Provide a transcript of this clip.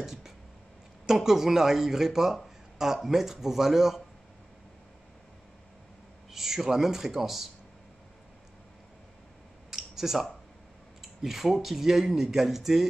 Équipe. Tant que vous n'arriverez pas à mettre vos valeurs sur la même fréquence. C'est ça. Il faut qu'il y ait une égalité.